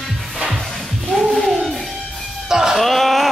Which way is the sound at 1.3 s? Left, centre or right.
Centre.